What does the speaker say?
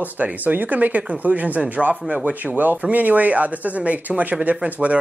Study. So you can make your conclusions and draw from it what you will. For me anyway, this doesn't make too much of a difference whether or